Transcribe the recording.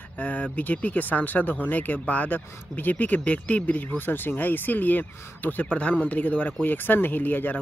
BJP के सांसद होने के बाद बीजेपी के व्यक्ति बृजभूषण सिंह है, इसीलिए उसे प्रधानमंत्री के द्वारा कोई एक्शन नहीं लिया जा रहा।